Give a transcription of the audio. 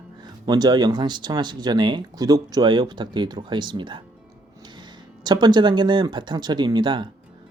먼저 영상 시청하시기 전에 구독, 좋아요 부탁드리도록 하겠습니다. 첫 번째 단계는 바탕 처리입니다.